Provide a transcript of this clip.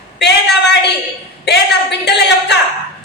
పేదవాడి పేద బిడ్డల యొక్క.